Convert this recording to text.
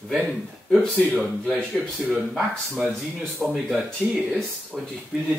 Wenn y gleich y max mal Sinus Omega t ist und ich bilde